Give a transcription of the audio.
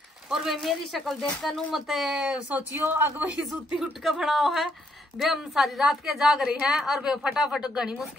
और वे मेरी शक्ल देख कर नू मत सोचियो अक भाई सूती उठ के बनाओ है। वे हम सारी रात के जाग रही हैं और वे फटाफट घणी मुश्किल।